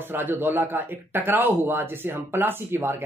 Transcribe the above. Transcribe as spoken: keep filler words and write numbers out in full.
सिराजुद्दौला का एक टकराव हुआ, जिसे हम प्लासी की वार।